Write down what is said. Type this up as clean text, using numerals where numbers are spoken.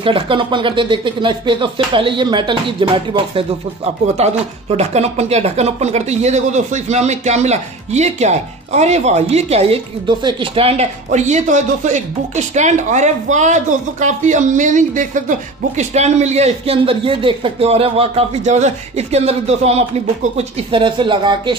इसका ढक्कन ओपन करते हैं, देखते हैं कितना स्पेस है। उससे पहले ये मेटल की ज्योमेट्री बॉक्स है दोस्तों, आपको बता दूं। तो ढक्कन ओपन किया, ढक्कन ओपन करते ये देखो दोस्तों इसमें हमें क्या मिला, ये क्या है, अरे वाह ये क्या है, ये दोस्तों एक स्टैंड है। और ये तो है दोस्तों एक बुक स्टैंड। अरे वाह दोस्तों काफी अमेजिंग, देख सकते हो बुक स्टैंड मिल गया इसके अंदर, ये देख सकते हो। अरे वाह काफी जबरदस्त। इसके अंदर दोस्तों हम अपनी बुक को कुछ इस तरह से लगा के